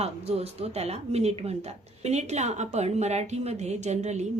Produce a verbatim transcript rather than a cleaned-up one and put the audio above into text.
जो असतो त्याला मिनिट म्हणतात. मिनिटला आपण मराठीमध्ये जनरली.